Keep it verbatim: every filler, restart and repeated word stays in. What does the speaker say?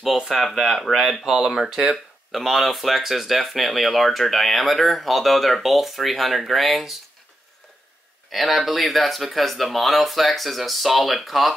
Both have that red polymer tip. The Monoflex is definitely a larger diameter, although they're both three hundred grains. And I believe that's because the Monoflex is a solid copper.